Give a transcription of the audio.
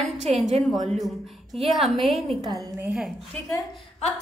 And change in volume, ये हमें निकालने हैं, ठीक है। अब।